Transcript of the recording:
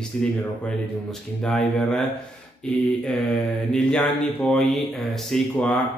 Stilemi erano quelli di uno skin diver e negli anni poi Seiko ha